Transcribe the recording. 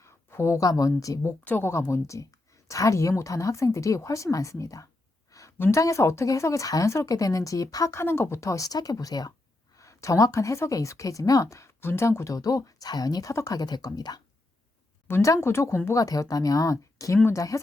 보어가 뭔지, 목적어가 뭔지 잘 이해 못하는 학생들이 훨씬 많습니다. 문장에서 어떻게 해석이 자연스럽게 되는지 파악하는 것부터 시작해 보세요. 정확한 해석에 익숙해지면 문장 구조도 자연히 터득하게 될 겁니다. 문장 구조 공부가 되었다면 긴 문장 해석